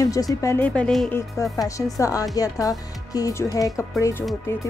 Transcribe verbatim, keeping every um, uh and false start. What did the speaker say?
जैसे पहले पहले एक फ़ैशन सा आ गया था कि जो है कपड़े जो होते थे।